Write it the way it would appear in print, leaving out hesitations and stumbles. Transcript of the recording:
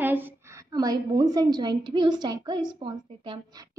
हमारी bones and joint भी उस टाइप का रिस्पॉन्स देते हैं।